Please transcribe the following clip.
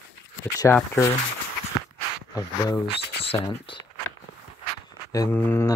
The chapter of those sent. In the